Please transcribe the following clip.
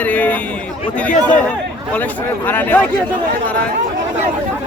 এই অতিরিক্ত কোলেস্টোরের ভাড়া নেওয়ার জন্য তারা।